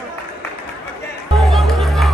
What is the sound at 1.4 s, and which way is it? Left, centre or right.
Music, centre.